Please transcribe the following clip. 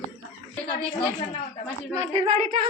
এটা দেখলেন মাটির বাড়িটা। মাটির বাড়িটা।